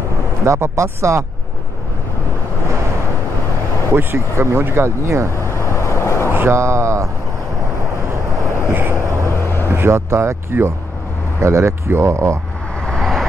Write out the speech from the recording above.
Dá pra passar. Pô, esse caminhão de galinha já tá aqui, ó. Galera, aqui, ó, ó.